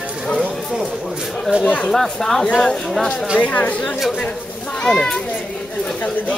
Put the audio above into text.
En we hebben nog de laatste aanval. De laatste aanval. Nee, haar is wel heel erg. Oh nee.